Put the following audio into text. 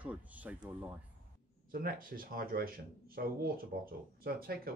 Could save your life. So next is hydration. So a water bottle. So take a